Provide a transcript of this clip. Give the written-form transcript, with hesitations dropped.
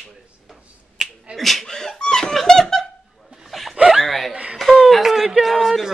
All right. Oh my god. That was a good.